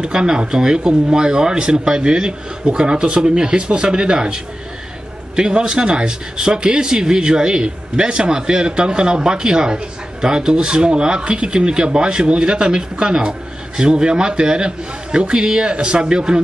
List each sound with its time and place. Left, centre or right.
0.0 s speech: right